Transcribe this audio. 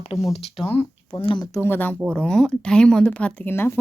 சாப்பிட்டு முடிச்சிட்டோம். இப்போ வந்து நம்ம தூங்க தான் போகிறோம். டைம் வந்து பார்த்திங்கன்னா.